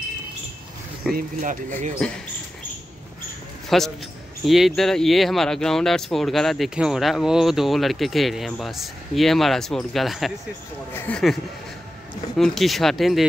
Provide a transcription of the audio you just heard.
खिलाड़ी लगे हुए हैं। फर्स्ट ये इधर ये हमारा ग्राउंड है और स्पोर्ट गाला देखें हो रहा है, वो दो लड़के खेल रहे हैं बस। ये हमारा स्पोर्ट गाला है। उनकी शर्टें।